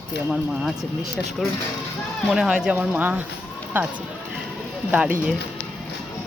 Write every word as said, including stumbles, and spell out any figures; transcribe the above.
আমার মা আছে, বিশ্বাস করুন, মনে হয় যে আমার মা আছে দাঁড়িয়ে।